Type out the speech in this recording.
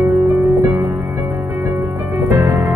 (no speech)